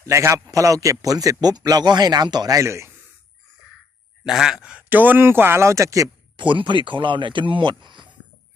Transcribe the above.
นะครับพอเราเก็บผลเสร็จปุ๊บเราก็ให้น้ำต่อได้เลย นะฮะจนกว่าเราจะเก็บผลผลิตของเราเนี่ยจนหมด